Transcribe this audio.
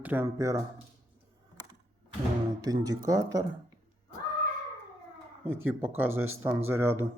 3 ампера. От, індикатор, який показує стан заряду.